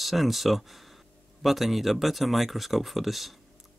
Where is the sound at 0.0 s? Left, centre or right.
Centre.